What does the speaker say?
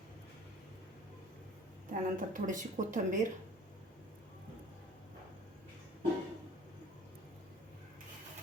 त्यानंतर थोडीशी कोथिंबीर.